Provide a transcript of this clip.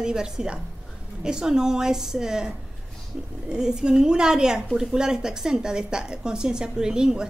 Diversidad. Eso no es, ningún área curricular está exenta de esta conciencia plurilingüe.